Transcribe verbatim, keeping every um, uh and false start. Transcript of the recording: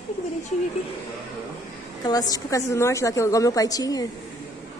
Olha que bonitinho aqui. Aquelas tipo Casa do Norte lá, que igual meu pai tinha.